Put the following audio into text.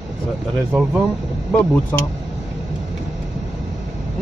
Să rezolvăm băbuța.